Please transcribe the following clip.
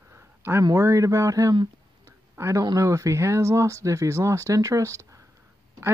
I'm worried about him. I don't know if he has lost it, if he's lost interest. I